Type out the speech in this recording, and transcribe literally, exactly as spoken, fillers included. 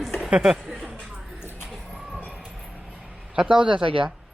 갔다 오자, 자기야.